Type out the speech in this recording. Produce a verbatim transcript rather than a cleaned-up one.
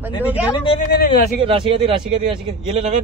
नहीं नहीं नहीं नहीं नहीं, राशि राशि का राशि का राशि का ये ले नवीन।